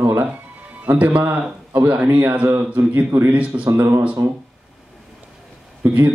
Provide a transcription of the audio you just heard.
होला। अन्त्यमा अब हामी आज जुन गीतको रिलिजको सन्दर्भमा छौँ, त्यो गीत।